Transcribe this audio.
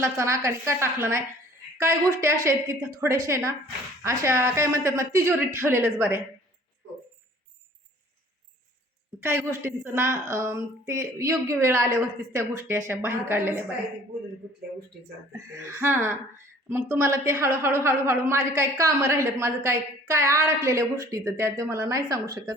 नाकाने का टाकलं नाही. काय गोष्टी अशा आहेत की त्या थोड्याशा ना अशा काय म्हणतात ना, तिजोरीत ठेवलेल्याच बऱ्या. काही गोष्टींचं ना ते योग्य वेळ आल्यावरतीच त्या गोष्टी अशा बाहेर काढलेल्या बऱ्या. काय ते बोलून कुठल्या गोष्टी चालतात त्यावेळेस. हां, मग तुम्हाला ते हळूहळू हळूहळू माझे काय कामं राहिलेत, माझं काय काय अडकलेल्या गोष्टी तर त्या ते मला नाही सांगू शकत.